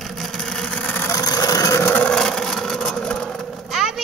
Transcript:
Abby.